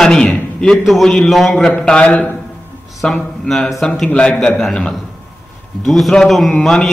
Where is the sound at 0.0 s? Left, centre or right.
Centre.